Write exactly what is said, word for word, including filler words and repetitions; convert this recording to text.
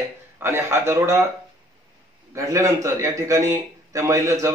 आणि हा दरोडा घडल्यानंतर या ठिकाणी त्या महिला.